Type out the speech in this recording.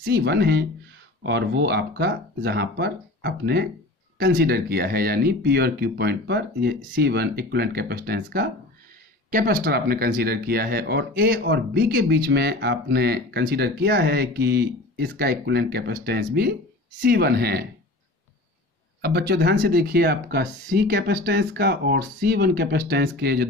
C1 है और वो आपका जहाँ पर आपने कंसीडर किया है, यानी P और Q point पर ये C1 equivalent capacitance का कैपेसिटर आपने कंसीडर किया है और A और B के बीच में आपने कंसीडर किया है कि इसका इक्विवेलेंट कैपेसिटेंस भी C1 है। अब बच्चों ध्यान से देखिए, आपका C capacitance का और C1 capacitance के जो